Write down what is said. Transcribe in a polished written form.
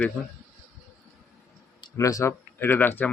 দেখুন, এগুলো সব এটা লাগছে।